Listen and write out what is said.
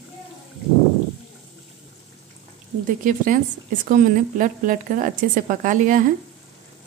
देखिए फ्रेंड्स, इसको मैंने पलट पलट कर अच्छे से पका लिया है।